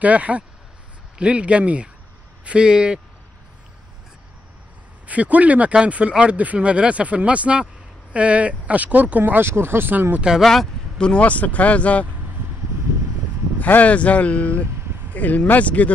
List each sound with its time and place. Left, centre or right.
0.0 s speech: right
5.0 s speech: right
10.4 s speech: centre
11.0 s speech: centre
13.6 s speech: left